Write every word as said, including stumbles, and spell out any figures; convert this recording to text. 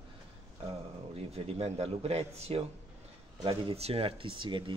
Uh, un riferimento a Lucrezio, la direzione artistica di